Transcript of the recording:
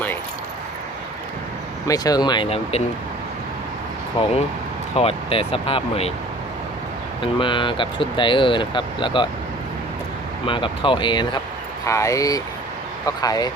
ม่ ไม่เชิงใหม่แล้วมันเป็น ของถอดแต่สภาพใหม่ มันมากับชุดไดเออร์นะครับ แล้วก็ มากับท่อแอร์นะครับ ขาย ก็ขาย